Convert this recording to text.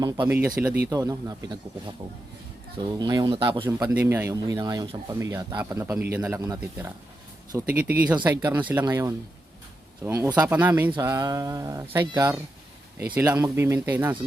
Limang pamilya sila dito, no, na pinagkukuha ko. So ngayong natapos yung pandemya, ay umuwi na nga yung isang pamilya at apat na pamilya na lang ang natitira. So tigi-tigi isang sidecar na sila ngayon. So ang usapan namin sa sidecar, eh, sila ang magmi-maintenance.